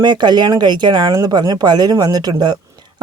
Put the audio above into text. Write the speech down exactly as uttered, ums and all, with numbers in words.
അമ്മയെ കല്യാണം കഴിക്കാനാണെന്ന് പറഞ്ഞ് പലരും വന്നിട്ടുണ്ട്.